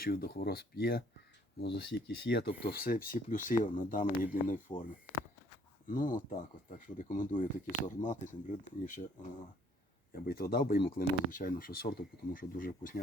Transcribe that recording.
До хвороб є, морозостійкість є, тобто всі плюси на даній гібридній формі. Ну, отак от, так що рекомендую такий сорт мати, тим більше я би і то дав би йому клеймо, звичайно, що сорту, тому що дуже вкусня.